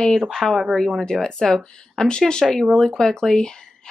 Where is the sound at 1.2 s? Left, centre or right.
Centre.